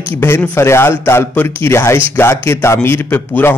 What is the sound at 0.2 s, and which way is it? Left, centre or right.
Speech, left.